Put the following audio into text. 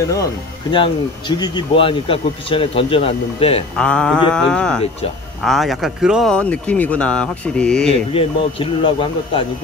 그냥 죽이기 뭐하니까 고피천에 던져놨는데 그게 번식이 됐죠. 아, 약간 그런 느낌이구나, 확실히. 예, 그게 뭐 기르려고 한 것도 아니고.